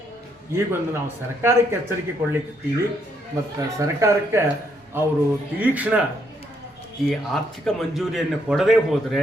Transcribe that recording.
ಈಗೊಂದು ನಾವು ಸರ್ಕಾರಕ್ಕೆ ಎಚ್ಚರಿಕೆ ಕೊಡಲಿಕ್ಕತ್ತೀವಿ. ಮತ್ತು ಸರ್ಕಾರಕ್ಕೆ ಅವರು ತೀಕ್ಷ್ಣ ಈ ಆರ್ಥಿಕ ಮಂಜೂರಿಯನ್ನು ಕೊಡದೇ ಹೋದರೆ.